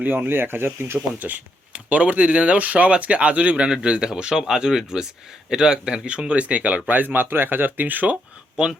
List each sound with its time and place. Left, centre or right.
0.3 s speech: right
0.9 s speech: right